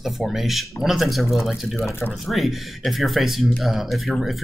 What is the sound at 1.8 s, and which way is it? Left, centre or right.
Speech, left.